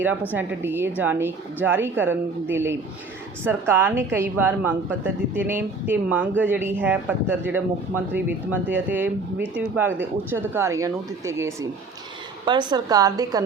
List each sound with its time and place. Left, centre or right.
0.3 s a woman's voice: centre
3.4 s a woman's voice: centre